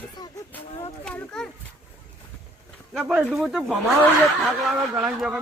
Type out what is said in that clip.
ચાલુ કર. એટલે ભાઈ, એટલું બધું ભમાવો યાર, થાક લાગે ઘણા.